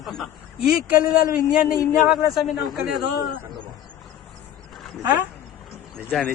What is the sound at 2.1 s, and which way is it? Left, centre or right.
Speech, centre.